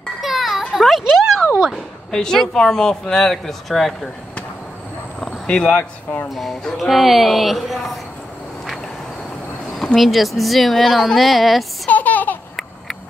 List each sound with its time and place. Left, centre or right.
0.2 s a sound: centre
2.0 s speech: centre
5.5 s speech: centre
6.3 s speech: centre
9.9 s speech: centre
11.9 s a sound: left